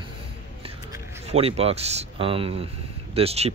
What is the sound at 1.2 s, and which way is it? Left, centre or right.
Speech, right.